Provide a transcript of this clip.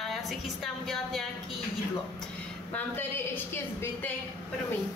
A já si chystám udělat nějaký jídlo. Mám tady ještě zbytek, promiň.